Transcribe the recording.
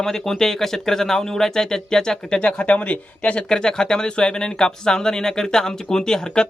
कोणत्याही एका शेतकऱ्याचं नाव निवडायचं आहे, त्या शेतकऱ्याच्या खात्यामध्ये सोयाबीन आणि कापसाचं अनुदान येण्याकरिता आमची कोणतीही हरकत.